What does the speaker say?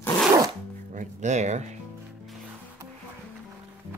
Right there.